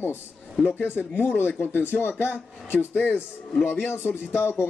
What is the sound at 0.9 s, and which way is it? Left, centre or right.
Speech, left.